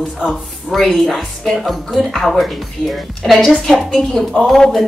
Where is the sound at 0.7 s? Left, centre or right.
Centre.